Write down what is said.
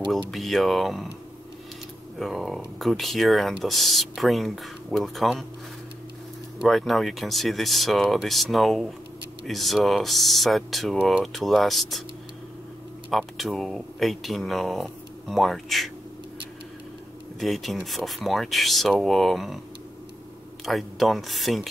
Will be good here and the spring will come. Right now you can see this snow is set to last up to 18 March, the 18th of March. So I don't think